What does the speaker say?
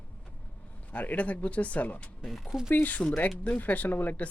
আর এটা থাকবে হচ্ছে সালোয়ার। দেখেন, খুবই সুন্দর, একদম ফ্যাশনেবল একটা।